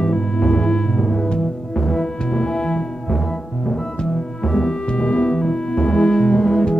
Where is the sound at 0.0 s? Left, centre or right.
Left.